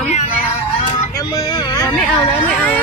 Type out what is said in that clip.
ไม่เอาแล้วไม่เอาแล้ว.